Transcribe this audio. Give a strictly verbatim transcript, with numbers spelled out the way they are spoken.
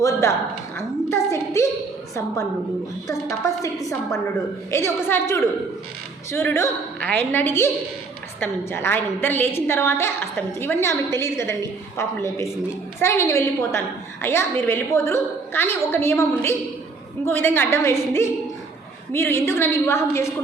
వద్దా? అంత శక్తి సంపన్నుడు, అంత తపశ్శక్తి సంపన్నుడు. ఏది ఒకసారి చూడు, సూర్యుడు ఆయన్ని అడిగి అస్తమించాలి. ఆయన నిద్ర లేచిన తర్వాతే అస్తమించాలి. ఇవన్నీ ఆమెకు తెలియదు కదండి, పాపం లేపేసింది. సరే నేను వెళ్ళిపోతాను. అయ్యా మీరు వెళ్ళిపోదురు, కానీ ఒక నియమం ఉంది. ఇంకో విధంగా అడ్డం వేసింది. మీరు ఎందుకు నన్ను వివాహం చేసుకున్నారు?